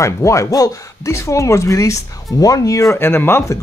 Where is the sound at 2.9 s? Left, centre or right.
Left.